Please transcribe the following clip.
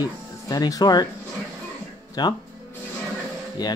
Standing short. Jump. Yeah,